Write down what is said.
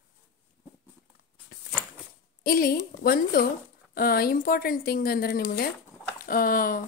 ಇಲ್ಲಿ ಒಂದು important thing ಅಂದರೆ ನಿಮಗೆ.